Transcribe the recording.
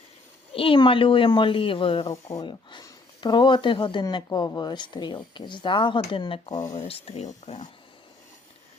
І малюємо лівою рукою проти годинникової стрілки, за годинниковою стрілкою.